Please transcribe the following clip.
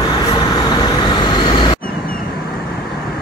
(no speech)